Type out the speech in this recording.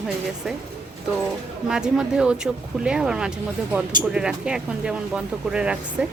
হয়ে গেছে। তো মাঝে মধ্যে ও চোখ খুলে আবার মাঝে মধ্যে বন্ধ করে রাখে। এখন যেমন বন্ধ করে রাখছে।